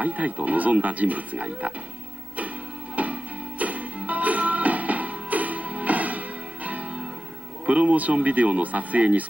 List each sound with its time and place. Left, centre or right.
0.0 s speech: right
3.0 s music: right
7.6 s speech: right